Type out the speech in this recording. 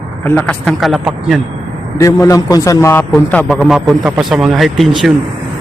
Ang lakas ng kalapak niyan. Hindi mo alam kung saan mapunta. Baka mapunta pa sa mga high tension.